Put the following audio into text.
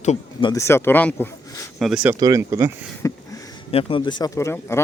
Тут на 10 ранку, на 10 ринку, да? Як на 10.